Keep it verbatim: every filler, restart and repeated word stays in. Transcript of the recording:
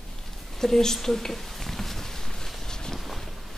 Три штуки.